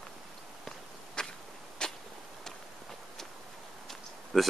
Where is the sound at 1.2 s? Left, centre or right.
Centre.